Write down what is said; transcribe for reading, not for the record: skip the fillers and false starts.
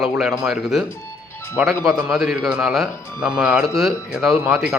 அளவுள்ள இடமா இருக்குது. வடக்கு பார்த்த மாதிரி இருக்கிறதுனால நம்ம அடுத்து ஏதாவது மாற்றி.